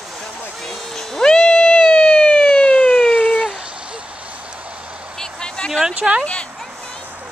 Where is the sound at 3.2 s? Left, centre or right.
Left.